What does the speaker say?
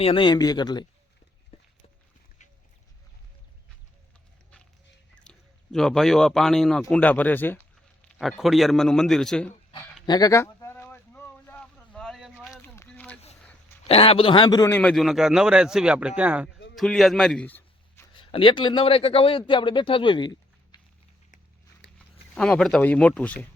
અહીંયા નહીં એમ બી એક એટલે. જો આ ભાઈઓ આ પાણીના કુંડા ભરે છે. આ ખોડિયારમાંનું મંદિર છે. હે કાકા, આ બધું સાંભળ્યું નહીં મજ્યું, નકર નવરાય જ છે આપણે, ક્યાં થુલિયા જ મારવી. અને એટલે જ નવરાય કાકા હોય જ તે આપણે બેઠા જ હોય. આમાં ભરતા હોય એ મોટું છે.